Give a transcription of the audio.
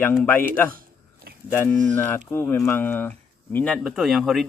Yang baik lah. Dan aku memang minat betul yang Horida.